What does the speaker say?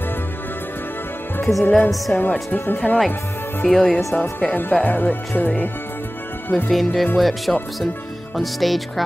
Because you learn so much and you can kind of like feel yourself getting better, literally. We've been doing workshops and on stagecraft.